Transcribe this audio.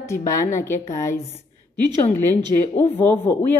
Dibana ke guys, ndijongile nje uVovo uye.